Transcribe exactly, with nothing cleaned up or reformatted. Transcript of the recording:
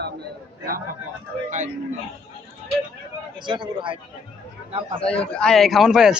যাই হোক, আয় আয় খাওয়ান পাই।